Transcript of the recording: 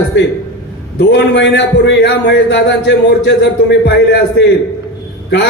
असतील, 2 महिन्यापूर्वी ह्या महेशदादांचे मोर्चे जर तुम्ही पाहिले असतील, काय?